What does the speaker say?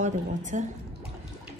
The water.